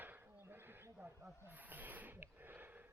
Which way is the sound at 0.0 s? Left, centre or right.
Right.